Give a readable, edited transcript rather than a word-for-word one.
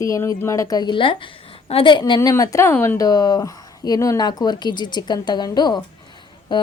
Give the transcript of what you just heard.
ಏನು ಇದು ಮಾಡೋಕ್ಕಾಗಿಲ್ಲ. ಅದೇ ನಿನ್ನೆ ಮಾತ್ರ ಒಂದು ಏನು 4.5 ಕೆಜಿ ಚಿಕನ್ ತಗೊಂಡು.